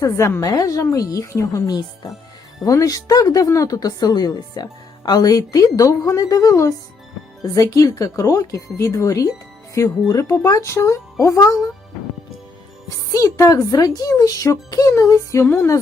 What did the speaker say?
За межами їхнього міста. Вони ж так давно тут оселилися, але йти довго не довелось. За кілька кроків від воріт фігури побачили овала. Всі так зраділи, що кинулись йому на.